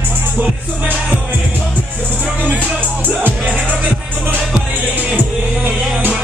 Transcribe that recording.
Por eso me la robé. Se frustró con mi flow, el viajero que traigo no le paré.